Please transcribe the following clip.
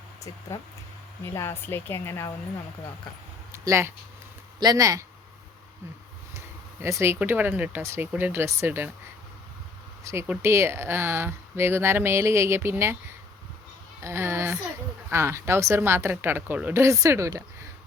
ചിത്രം. ഇനി ലാസ്റ്റിലേക്ക് എങ്ങനെ ആവുമെന്ന് നമുക്ക് നോക്കാം, അല്ലേ? അല്ലെന്നേ? പിന്നെ ശ്രീക്കുട്ടി ഇവിടെ ഉണ്ട് കേട്ടോ. ശ്രീക്കുട്ടി ഡ്രസ്സ് ഇടണം. ശ്രീക്കുട്ടി വൈകുന്നേരം മേല് കഴുകിയ പിന്നെ ടൗസർ മാത്രമേ ഇട്ട് നടക്കുള്ളൂ, ഡ്രസ്സ് ഇടൂല.